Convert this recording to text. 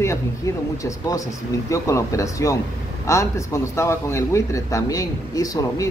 Ha fingido muchas cosas, mintió con la operación. Antes, cuando estaba con el buitre, también hizo lo mismo.